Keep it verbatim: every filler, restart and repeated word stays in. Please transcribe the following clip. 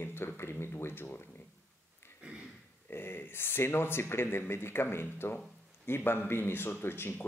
Entro i primi due giorni. Eh, se non si prende il medicamento, i bambini sotto i cinque